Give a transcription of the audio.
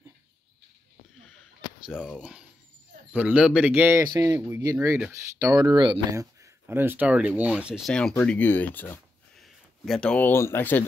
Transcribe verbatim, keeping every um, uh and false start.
So put a little bit of gas in it. We're getting ready to start her up now. I done started it once. It sounded pretty good. So got the oil, like I said,